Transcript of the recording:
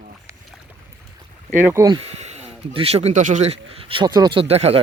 এরকম দৃশ্য কিন্তু আসলে সচরাচর দেখা যায়।